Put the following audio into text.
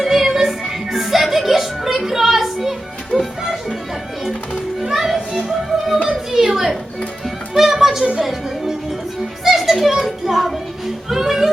Змінились, все таки ж прекрасні. Ну, скажете таке, навіть ніби помолоділи. Бо я бачу, теж не змінились. Все ж таки вертлявий. Ви мені